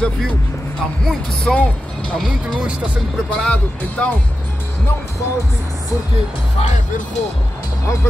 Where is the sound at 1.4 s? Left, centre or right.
Centre.